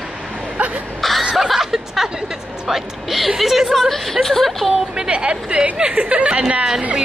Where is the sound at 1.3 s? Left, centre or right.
Centre.